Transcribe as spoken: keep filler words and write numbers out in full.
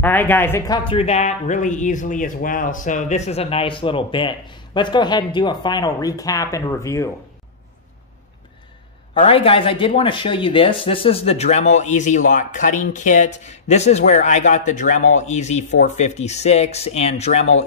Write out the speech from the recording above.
All right, guys, it cut through that really easily as well. So this is a nice little bit. Let's go ahead and do a final recap and review. All right, guys, I did want to show you this. This is the Dremel EasyLock Cutting Kit. This is where I got the Dremel E Z four fifty-six and Dremel